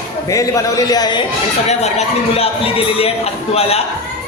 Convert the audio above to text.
भेल बनवलेली आहे आणि सगळ्या वर्गातली मुलं आपली गेलेली आहेत हात धुवायला.